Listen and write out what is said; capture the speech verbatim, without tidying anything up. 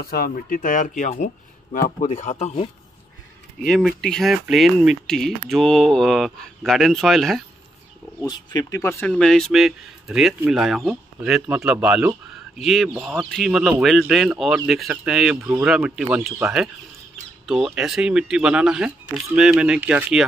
सा मिट्टी तैयार किया हूँ, मैं आपको दिखाता हूँ। ये मिट्टी है प्लेन मिट्टी जो गार्डन सॉइल है। उस पचास परसेंट मैं इसमें रेत मिलाया हूँ, रेत मतलब बालू। ये बहुत ही मतलब वेल ड्रेन और देख सकते हैं ये भुरभुरा मिट्टी बन चुका है। तो ऐसे ही मिट्टी बनाना है। उसमें मैंने क्या किया।